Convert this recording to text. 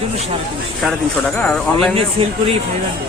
350 টাকা। আর অনলাইনে সেল করি 500।